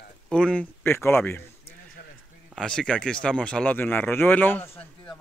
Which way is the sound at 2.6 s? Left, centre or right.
Centre.